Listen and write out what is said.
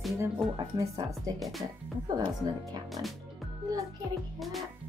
See them? Oh, I've missed that sticker. I thought that was another cat one. Little kitty cat.